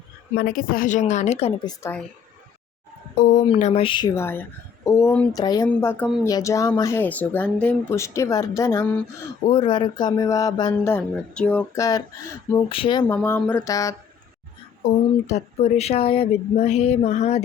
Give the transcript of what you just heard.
మనకి సహజంగానే కనిపిస్తాయి. ఓం నమః శివాయ. ఓం త్రయంబకం యజామహే సుగంధిం పుష్టివర్ధనం ఊర్వరుకమివ బంధన్ మృత్యోకర్ మోక్ష మమామృతాత్. ఓం తత్పురుషాయ విద్మహే.